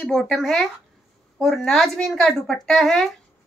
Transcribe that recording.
Bottom है और नाजमीन का दुपट्टा है।